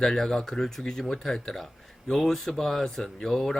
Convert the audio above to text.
그달랴가 그를 죽이지 못하였더라. 여호스밧은.